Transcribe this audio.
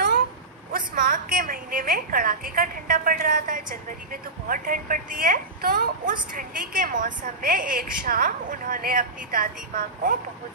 तो उस माघ के महीने में कड़ाके का ठंडा पड़ रहा था। जनवरी में तो बहुत ठंड पड़ती है। तो उस ठंडी के मौसम में एक शाम उन्होंने अपनी दादी माँ को बहुत